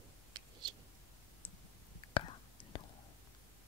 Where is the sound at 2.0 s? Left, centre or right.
Left.